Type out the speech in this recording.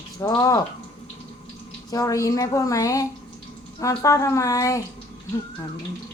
โชค โชคได้ยินแม่พูดไหม นอนเฝ้าทำไม นอนนิ่ง